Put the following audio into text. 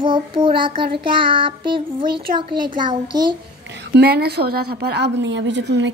वो पूरा करके आप ही वही चॉकलेट लाओगी? मैंने सोचा था पर अब नहीं, अभी जो तुमने।